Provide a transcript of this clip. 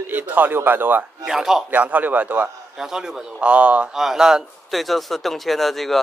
一套600多万。两套。两套600多万。两套600多万。哦，那对这次动迁的这个。